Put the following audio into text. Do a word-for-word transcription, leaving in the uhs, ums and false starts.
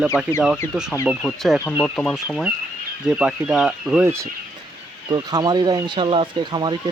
পাখি দেওয়া কিন্তু সম্ভব হচ্ছে এখন বর্তমান সময়ে যে পাখিটা রয়েছে। তো খামারিরা ইনশাল্লাহ আজকে খামারিকে।